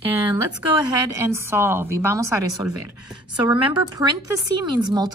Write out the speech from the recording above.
And let's go ahead and solve. Y vamos a resolver. So remember, parenthesis means multiplication.